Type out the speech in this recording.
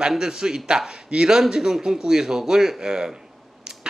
만들 수 있다. 이런 지금 꿍꿍이 속을.